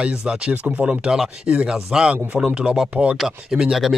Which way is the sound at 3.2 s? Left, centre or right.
Centre.